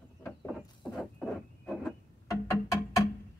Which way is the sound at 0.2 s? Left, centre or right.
Centre.